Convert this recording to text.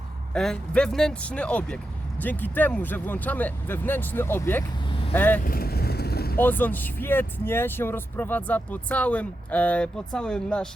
Wewnętrzny obieg. Dzięki temu, że włączamy wewnętrzny obieg, ozon świetnie się rozprowadza po całym naszym.